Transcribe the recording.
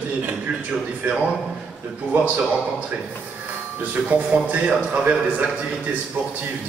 De cultures différentes, de pouvoir se rencontrer, de se confronter à travers des activités sportives.